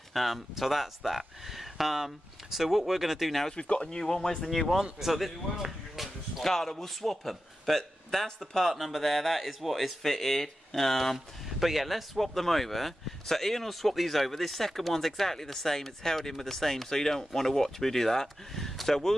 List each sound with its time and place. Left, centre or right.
0.1 s speech: centre
3.4 s speech: left
4.5 s speech: centre
5.6 s a sound: centre
6.4 s speech: centre
11.1 s speech: centre